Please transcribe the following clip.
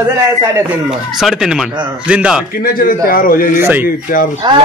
वजन है 3.5 मन। 3.5 मन। जिंदा। किन्ने चिर तैयार हो जाए जी? सही। तैयार।